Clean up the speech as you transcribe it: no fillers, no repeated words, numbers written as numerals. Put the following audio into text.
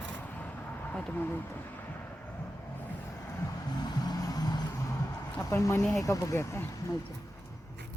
पाठीमागं इथं. आपण मनी आहे का बघूया काय मजा.